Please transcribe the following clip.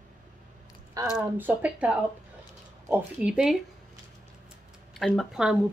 So I picked that up off eBay, and my plan will